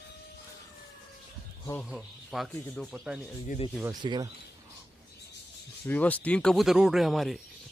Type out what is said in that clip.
हो, बाकी के दो पता नहीं। ये देखिए बस, ठीक है ना व्यूअर्स, 3 कबूतर उड़ रहे हैं हमारे।